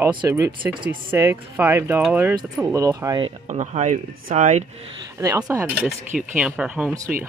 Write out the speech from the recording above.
Also Route 66, $5. That's a little high on the high side. And they also have this cute camper, Home Sweet.